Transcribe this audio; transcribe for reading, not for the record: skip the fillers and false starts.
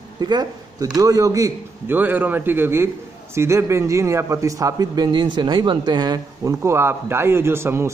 ठीक है, तो जो यौगिक, जो एरोमेटिक यौगिक सीधे बेंजीन या प्रतिस्थापित बेंजीन से नहीं बनते हैं उनको आप डाइएजो समूह।